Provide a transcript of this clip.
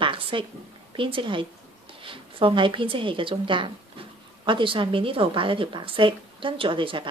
白色編織係放喺編織器嘅中間。我哋上面呢度擺咗條白色，跟住我哋就擺。